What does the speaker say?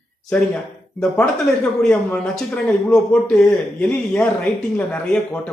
சரிங்க, இந்த படத்துல இருக்கக்கூடிய நட்சத்திரங்கள் இவ்வளோ போட்டு எழில் ஏன் ரைட்டிங்ல நிறைய கோட்டை